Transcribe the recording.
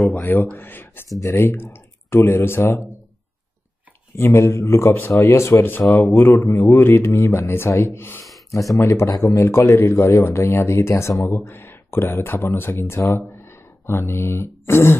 भयो, यस्तो धेरै टुलहरू छ। इमेल लुकअप छ, यसवेयर छ, who read me भन्ने छ है। जस्तै मैले पठाएको मेल कसले रिड गर्यो भनेर यहाँदेखि त्यहाँसम्मको कुराहरू थाहा पाउन सकिन्छ। अनि।